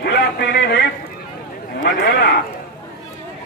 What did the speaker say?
जिला पीलीभीत, मझोला।